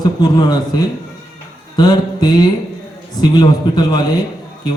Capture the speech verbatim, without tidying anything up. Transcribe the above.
पूर्ण नसेल तर ते सिव्हिल हॉस्पिटलवाले. किंवा.